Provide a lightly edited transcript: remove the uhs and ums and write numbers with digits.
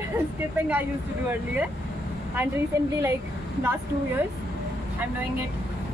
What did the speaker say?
Skipping I used to do earlier, and recently, like last 2 years, I'm doing it.